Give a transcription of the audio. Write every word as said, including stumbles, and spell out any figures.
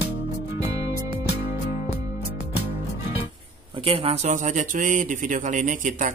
Oke, langsung saja cuy, di video kali ini kita